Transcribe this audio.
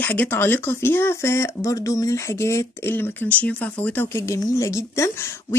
حاجات عالقة فيها، فبرضو من الحاجات اللي ما كانش ينفع افوتها وكانت جميلة جدا.